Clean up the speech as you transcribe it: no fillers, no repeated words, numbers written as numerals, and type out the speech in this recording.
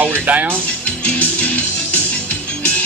Hold it down.